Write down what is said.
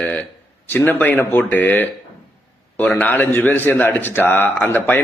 சின்ன பையனை போட்டு ஒரு 4-5 பேர் சேர்ந்து அடிச்சுட்டா அந்த பையன்.